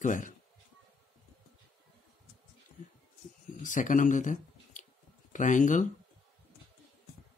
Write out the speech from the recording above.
Second नाम देते हैं ट्रायंगल।